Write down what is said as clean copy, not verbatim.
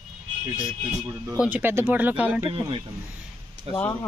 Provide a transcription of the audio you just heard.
ఈ టైప్ ఇది కూడా. కొంచెం పెద్ద బోర్డర్లో కావాలంటే. Premium item.